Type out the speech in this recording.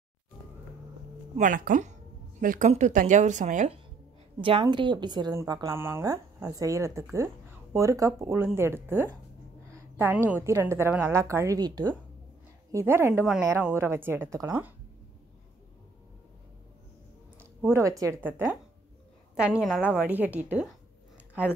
வணக்கம், welcome to Thanjavur சமையல். ஜாங்கிரி எப்படி செய்கிறதுன்னு பார்க்கலாமாங்க. அது செய்கிறதுக்கு ஒரு கப் உளுந்து எடுத்து தண்ணி ஊற்றி 2 தடவை நல்லா கழுவிட்டு இதை 2 மணி நேரம் ஊற வச்சு எடுத்துக்கலாம். ஊற வச்சு எடுத்ததை தண்ணியை நல்லா வடிகட்டிட்டு அது